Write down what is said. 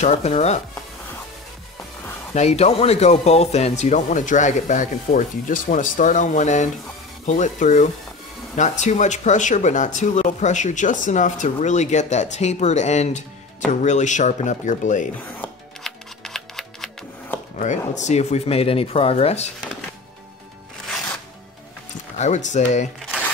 Sharpen her up. Now you don't want to go both ends. You don't want to drag it back and forth. You just want to start on one end, pull it through. Not too much pressure, but not too little pressure, just enough to really get that tapered end to really sharpen up your blade. All right, let's see if we've made any progress. I would say